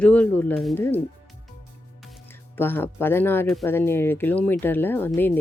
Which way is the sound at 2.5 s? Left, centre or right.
Centre.